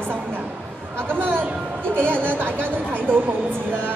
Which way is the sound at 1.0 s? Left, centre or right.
Right.